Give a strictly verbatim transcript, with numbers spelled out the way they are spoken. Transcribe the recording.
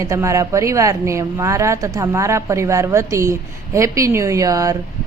તમારા પરિવારને મારા તથા મારા પરિવાર વતી happy new year.